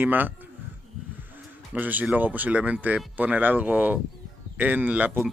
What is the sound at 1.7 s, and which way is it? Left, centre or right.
Speech, right.